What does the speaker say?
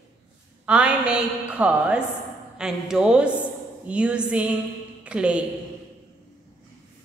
I make cars and dolls using clay.